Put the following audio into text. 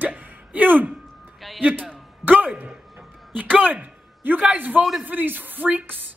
You good. You good. You guys voted for these freaks.